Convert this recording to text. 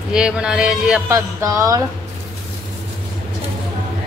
ये बना रहे हैं जी आपा दाल।